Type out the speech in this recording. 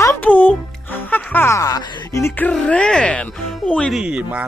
Lampu. Haha, ini keren. Widih, mantap.